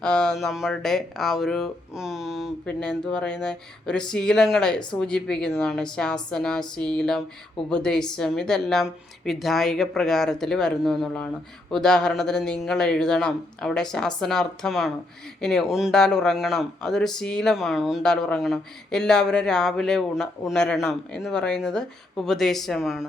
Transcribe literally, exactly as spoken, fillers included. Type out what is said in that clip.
നമ്മളുടെ ആ ഒരു പിന്നെ എന്തു പറയുന്നത്, ഒരു ശീലങ്ങളെ സൂചിപ്പിക്കുന്നതാണ്. ശാസന, ശീലം, ഉപദേശം ഇതെല്ലാം വിധായിക പ്രകാരത്തിൽ വരുന്നു എന്നുള്ളതാണ്. ഉദാഹരണത്തിന് നിങ്ങൾ എഴുതണം, അവിടെ ശാസനാർത്ഥമാണ്. ഇനി ഉണ്ടാൽ ഉറങ്ങണം, അതൊരു ശീലമാണ്, ഉണ്ടാൽ ഉറങ്ങണം. എല്ലാവരും രാവിലെ ഉണ ഉണരണം എന്ന് പറയുന്നത് ഉപദേശമാണ്.